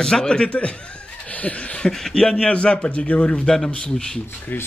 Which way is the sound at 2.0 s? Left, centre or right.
Centre.